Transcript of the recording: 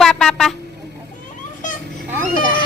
ไปไปไป